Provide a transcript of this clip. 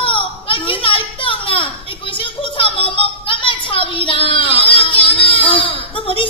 咱紧来转啦，伊规身躯臭毛毛，咱莫插伊啦。行啦行啦。哦，啊无你。